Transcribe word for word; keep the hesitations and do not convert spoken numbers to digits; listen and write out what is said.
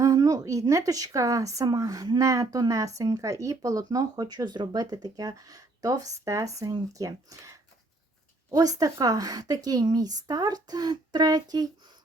Ну, і ниточка сама не тонесенька, і полотно хочу зробити таке товстесеньке. Ось така, такий мій старт третій.